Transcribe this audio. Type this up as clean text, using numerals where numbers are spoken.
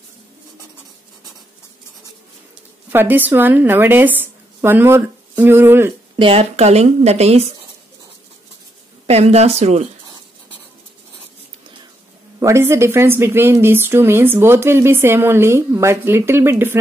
For this one, nowadays one more new rule they are calling, that is PEMDAS rule. What is the difference between these two means? Both will be same only, but little bit difference.